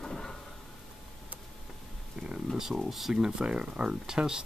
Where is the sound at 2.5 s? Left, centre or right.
Centre.